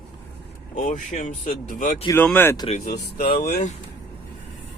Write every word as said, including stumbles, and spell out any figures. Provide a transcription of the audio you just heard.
osiemset dwa kilometry zostały.